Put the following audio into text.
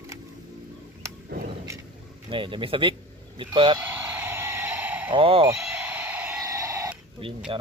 นี่จะมีสวิตช์ปิดเปิด โอ้ วิ่งแล้ว